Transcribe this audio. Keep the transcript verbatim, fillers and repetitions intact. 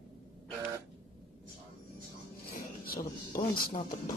So the blunt's not the